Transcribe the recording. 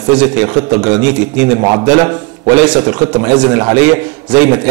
اتنفذت هي خطة جرانيت 2 المعدلة وليست الخطة مآذن العالية زي ما.